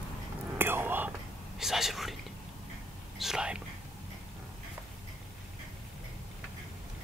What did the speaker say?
今日は久しぶりにスライム。